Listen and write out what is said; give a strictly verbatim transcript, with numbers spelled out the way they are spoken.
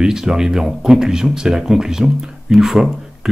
X doit arriver en conclusion, c'est la conclusion, une fois